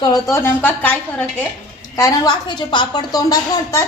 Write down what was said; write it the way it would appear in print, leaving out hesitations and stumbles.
कळतो नेमका काय फरक आहे, कारण वाफेचे पापड तोंडात घालतात.